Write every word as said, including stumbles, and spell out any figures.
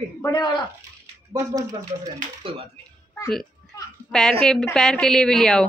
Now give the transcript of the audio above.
बड़े वाला। बस बस बस बस रहने दो, कोई बात नहीं। पैर के पैर के लिए भी ले आओ।